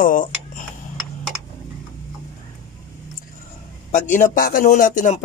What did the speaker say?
Pag inapakan ho natin ang